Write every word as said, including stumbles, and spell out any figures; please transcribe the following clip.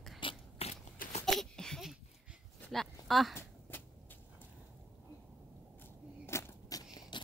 La, ah.